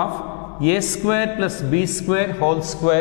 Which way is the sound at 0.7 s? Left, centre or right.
Centre.